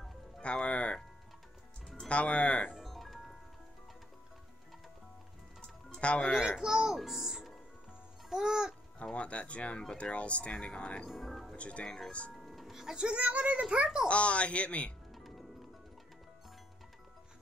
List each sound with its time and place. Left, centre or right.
0.4 s music: left
2.0 s speech: left
2.8 s music: centre
5.6 s music: left
6.6 s a child's voice: centre
9.0 s speech: left
11.1 s speech: centre
11.5 s speech: left
12.4 s a child's voice: centre; by 13.8 s right
14.0 s speech: left
15.1 s music: centre